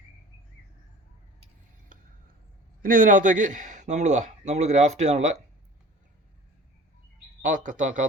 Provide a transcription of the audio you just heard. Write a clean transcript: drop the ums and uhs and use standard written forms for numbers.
ഇനി ഇതിനകത്തേക്ക് നമ്മൾ ഗ്രാഫ്റ്റ് ചെയ്യാനുള്ള ആ